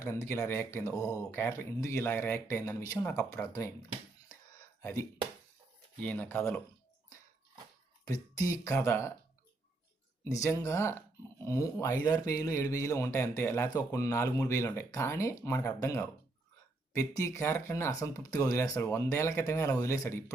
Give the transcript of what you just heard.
ఎందుకు ఇలా రియాక్ట్ అయింది, ఓహో క్యారెక్టర్ ఎందుకు ఇలా రియాక్ట్ అయింది అనే విషయం నాకు అప్పుడు అర్థమైంది. అది ఈయన కథలో ప్రతి కథ నిజంగా 5-6 పేజీలు 7 పేజీలు ఉంటాయి అంతే, లేకపోతే ఒక 4-3 పేజీలు ఉంటాయి, కానీ మనకు అర్థం కావు. ప్రతి క్యారెక్టర్ని అసంతృప్తిగా వదిలేస్తాడు. 100 ఏళ్ల క్రితమే అలా వదిలేస్తాడు. ఇప్పుడు.